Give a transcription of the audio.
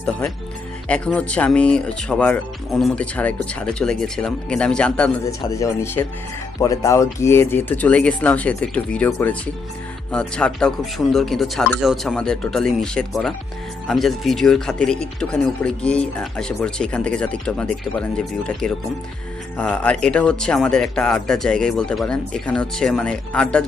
হয়। এখন হচ্ছে আমি সবার অনুমতি ছাড়া একটু ছাদে চলে গিয়েছিলাম, কিন্তু আমি জানতাম না যে ছাদে যাওয়া নিষেধ। পরে তাও গিয়ে যেহেতু চলে গেছিলাম সেহেতু একটু ভিডিও করেছি। ছাদটাও খুব সুন্দর, কিন্তু ছাদে যাওয়া হচ্ছে আমাদের টোটালি নিষেধ করা। আমি জাস্ট ভিডিওর খাতিরে একটুখানি উপরে গিয়েই এসে পড়ছি এখান থেকে, যাতে একটু আপনারা দেখতে পারেন যে ভিউটা কীরকম। আর এটা হচ্ছে আমাদের একটা আড্ডার জায়গায় বলতে পারেন। এখানে হচ্ছে মানে আড্ডা।